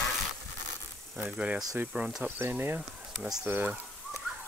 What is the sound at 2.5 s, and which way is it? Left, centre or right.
Speech, right.